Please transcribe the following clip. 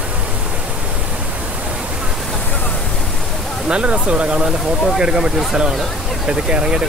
നല്ല രസം ഇവിടെ കാണാൻ, നല്ല ഫോട്ടോ ഒക്കെ എടുക്കാൻ പറ്റിയൊരു സ്ഥലമാണ്. ഇതൊക്കെ ഇറങ്ങിയിട്ട്.